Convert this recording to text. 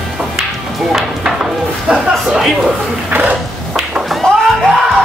Oh no!